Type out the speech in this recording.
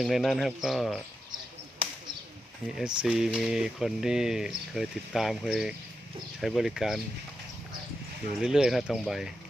นึ่งในนั้นครับก็ มี SC มีคนที่เคยติดตามเคย ใช้บริการ อยู่เรื่อยๆนะทองใบ